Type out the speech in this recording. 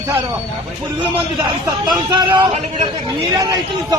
Sir, పురుగుల మందు తాగి సత్తాం సారు. మీరే రైతులు.